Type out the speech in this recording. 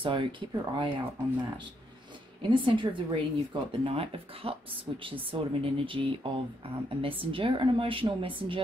So keep your eye out on that. In the center of the reading, you've got the Knight of Cups, which is sort of an energy of a messenger, an emotional messenger.